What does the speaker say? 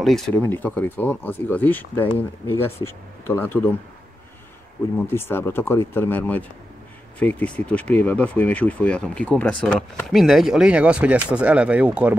A légszűrő mindig takarítva van, az igaz is, de én még ezt is talán tudom úgymond tisztábbra takarítani, mert majd féktisztító sprével befújom és úgy folyjatom ki kompresszorral. Mindegy, a lényeg az, hogy ezt az eleve jó karba.